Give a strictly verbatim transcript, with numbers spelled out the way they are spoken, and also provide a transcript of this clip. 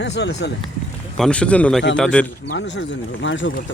হ্যাঁ, চলে চলে। মানুষের জন্য নাকি তাদের? মানুষের জন্য, মানুষের করতে।